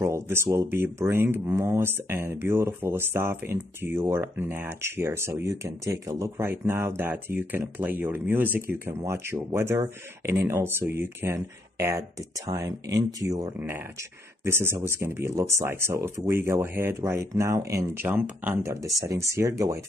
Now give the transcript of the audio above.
This will be bring most and beautiful stuff into your notch here. So you can take a look right now that you can play your music, you can watch your weather, and then also you can add the time into your notch. This is how it's going to be looks like. So if we go ahead right now and jump under the settings here, go ahead.